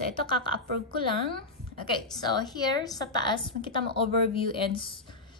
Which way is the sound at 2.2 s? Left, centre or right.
Centre.